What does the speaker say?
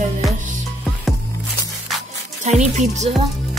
This tiny pizza.